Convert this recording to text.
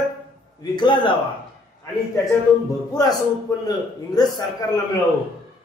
विकला जावा आणि त्याच्यातून भरपूर असं उत्पन्न इंग्रज सरकारला मिळावं.